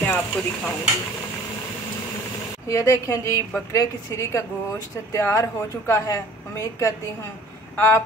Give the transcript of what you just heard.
मैं आपको दिखाऊंगी। ये देखें जी, बकरे की सिरी का गोश्त तैयार हो चुका है। उम्मीद करती हूँ आप।